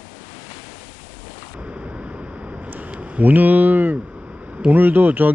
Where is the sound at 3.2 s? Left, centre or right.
Right.